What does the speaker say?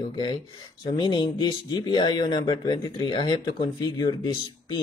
Okay, so meaning this GPIO number 23, I have to configure this pin.